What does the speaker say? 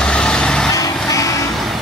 (no speech)